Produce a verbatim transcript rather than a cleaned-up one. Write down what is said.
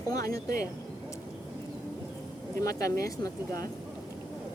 Kung ano to eh. Hindi matamis, matigas.